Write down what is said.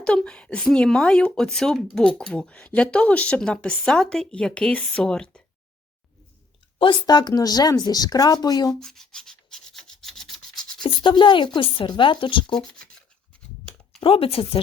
Знімаю оцю букву для того, щоб написати, який сорт. Ось так ножем зі шкрабою. Підставляю якусь серветочку. Робиться це.